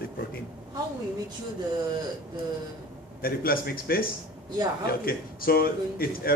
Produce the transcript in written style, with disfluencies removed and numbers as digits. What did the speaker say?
The protein. How we make sure the periplasmic space? Yeah. Yeah, okay. So it's